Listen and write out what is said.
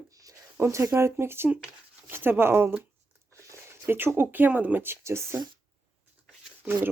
Onu tekrar etmek için kitaba aldım. Ve çok okuyamadım açıkçası. Buraları.